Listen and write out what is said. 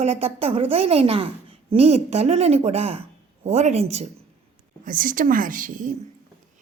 తప్త హృదయులైన నీ తల్లులని కూడా ఓరడించు. వశిష్ఠ మహర్షి.